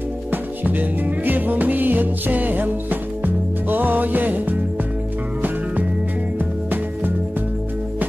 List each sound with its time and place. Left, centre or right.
0.3 s music: right
6.3 s music: right